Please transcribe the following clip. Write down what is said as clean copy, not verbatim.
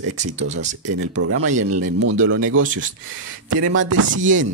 Exitosas en el programa y en el mundo de los negocios. Tiene más de 100.